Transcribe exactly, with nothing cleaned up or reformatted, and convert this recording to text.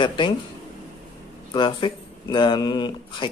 Setting, grafik, dan high.